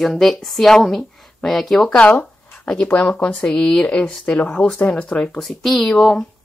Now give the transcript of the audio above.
De Xiaomi, me había equivocado. Aquí podemos conseguir los ajustes de nuestro dispositivo.